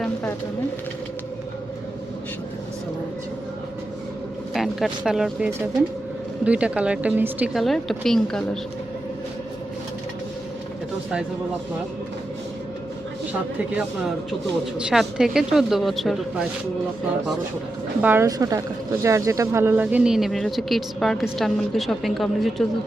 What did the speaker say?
প্যাটার্নের। সাথে সালোয়ার আছে। প্যান্ট কাট সালোয়ার পেয়ে যাবেন। দুইটা কালার, একটা মিষ্টি কালার, একটা পিঙ্ক কালার। এটাও সাইজ হবে আপনার 7 থেকে আপনার 14 বছর। 7 থেকে 14 বছর। এটা প্রাইস পড়বে আপনার 1200 টাকা। 1200 টাকা। তো যার যেটা ভালো লাগে নিয়ে নেবেন। এটা হচ্ছে kids park, eastern Mallika shopping কমপ্লেক্সের চতুর্থ।